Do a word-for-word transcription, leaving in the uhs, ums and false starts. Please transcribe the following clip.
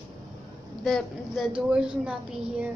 The, the doors will not be here.